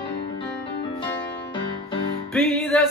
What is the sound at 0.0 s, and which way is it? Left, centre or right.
Music, left.